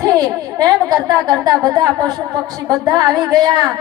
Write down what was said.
એમ કરતા કરતા બધા પશુ પક્ષી બધા આવી ગયા.